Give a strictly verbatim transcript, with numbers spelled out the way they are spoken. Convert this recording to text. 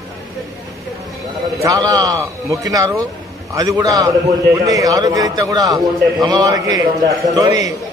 చాలా మొక్కినారు. అది కూడా కొన్ని ఆరోగ్యరీత్యా కూడా అమ్మవారికి తోని.